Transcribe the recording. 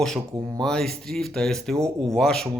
Пошуку майстрів та СТО у вашому.